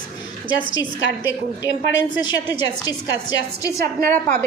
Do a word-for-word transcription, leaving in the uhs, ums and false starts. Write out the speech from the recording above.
Justice card দেখুন, টেম্পারেন্সের সাথে justice card, justice আপনারা পাবেন।